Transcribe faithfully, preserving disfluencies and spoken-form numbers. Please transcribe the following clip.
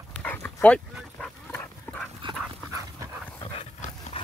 Hoi.